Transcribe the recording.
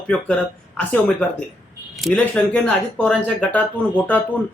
उपयोग करत असे उमेदवार दिले. निलेश लंकेंना अजित पवारांच्या गटातून, गोटातून.